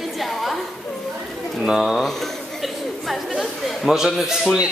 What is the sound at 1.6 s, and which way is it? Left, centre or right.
Speech, centre.